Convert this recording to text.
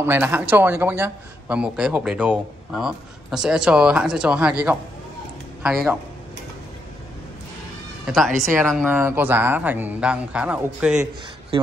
Này là hãng cho nha các bác nhé. Và một cái hộp để đồ. Đó, nó sẽ cho hãng sẽ cho hai cái gọng, hai cái gọng. Hiện tại thì xe đang có giá thành đang khá là ok. Khi